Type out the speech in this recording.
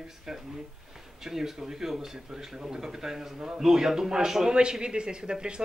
Київська і Чернігівська, в якій області перейшли? Вам таке питання не задавали? Ну, я думаю, що По-моему, очевидно, если сюда пришло.